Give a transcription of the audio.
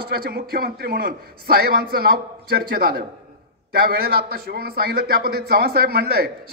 महाराष्ट्राचे मुख्यमंत्री म्हणून साहेबांचं नाव चर्चेत आलं. त्यावेळेला आता शुभमनं सांगितलं त्या पद्धतीत चव्हाण साहेब म्हणलंय.